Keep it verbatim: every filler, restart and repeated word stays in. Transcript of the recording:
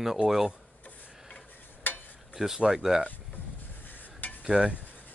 The oil just like that. Okay.